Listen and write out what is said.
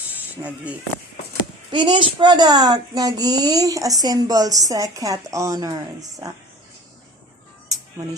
Ngagi. Finished product ngagi assemble sa cat owners. Ah. Muni.